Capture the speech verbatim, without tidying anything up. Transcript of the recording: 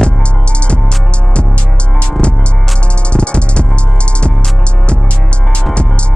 (no speech)